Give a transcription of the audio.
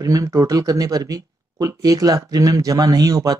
Premium total करने पर भी कुल 1 लाख प्रीमियम जमा नहीं हो पाता।